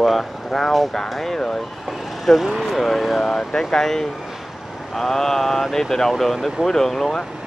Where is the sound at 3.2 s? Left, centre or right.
Centre.